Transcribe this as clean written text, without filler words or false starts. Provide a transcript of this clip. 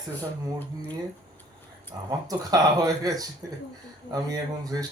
Mood নিয়ে আমার তো খাওয়া হয়ে গেছে, আমি এখন রেস্ট।